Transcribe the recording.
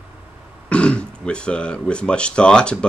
With much thought.